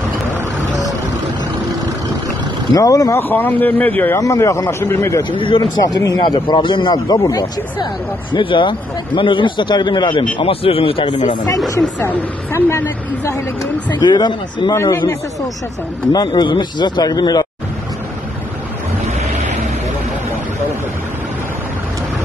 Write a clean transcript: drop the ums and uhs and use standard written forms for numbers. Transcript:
Nə bilim, hə, xanım deyir mediaya, mən də yaxınlaşdım bir media kimi ki, görüm çətinlik nədir, problem nədir da burada. Sən kimsən? Necə? Mən özümü sizə təqdim elədim, amma siz özünüzü təqdim eləmədiniz. Sən kimsən? Sən mənə izah elə görüm, sən Deyirəm, mən özüm nəsə soruşasan. Mən özümü sizə təqdim elədim.